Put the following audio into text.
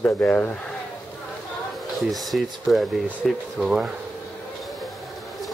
De belle. Puis ici, tu peux aller ici, puis tu vois.